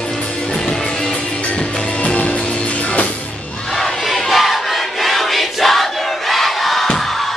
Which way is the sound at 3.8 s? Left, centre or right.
Centre.